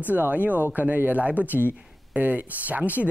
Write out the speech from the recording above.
字哦，因为我可能也来不及，详细的。